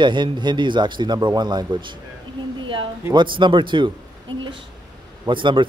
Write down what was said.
Yeah, Hindi is actually number one language. Hindi, yeah. What's number two? English. What's number